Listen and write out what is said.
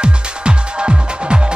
(no speech)